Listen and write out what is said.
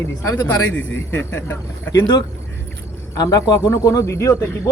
আমি তো তারাই দিছি। কিন্তু আমরা কখনো কোনো ভিডিওতে কি।